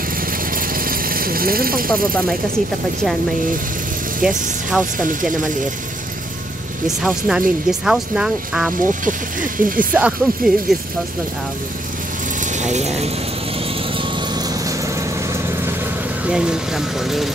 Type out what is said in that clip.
So, meron pang pababa, may kasita pa dyan, may guest house kami dyan na maliit. Guest house namin, guest house ng amo. Hindi sa amin, guest house ng amo. Ayan. Yan yung trampoline.